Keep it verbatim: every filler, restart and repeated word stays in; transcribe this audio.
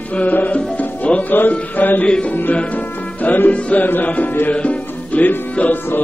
وقد حلفنا أن سنحيا للتصالح.